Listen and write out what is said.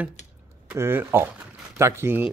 O, taki.